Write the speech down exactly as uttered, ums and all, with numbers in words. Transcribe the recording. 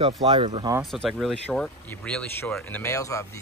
A fly river, huh? So it's like really short? Really short. And the males will have these.